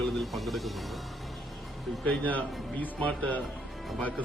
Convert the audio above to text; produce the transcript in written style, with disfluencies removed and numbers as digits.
ഇതിൽ പങ്കെടുക്കുന്നുണ്ട്. ഇക്കഴിഞ്ഞ B smart abacus.